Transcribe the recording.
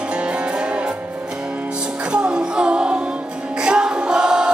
So come home, come home.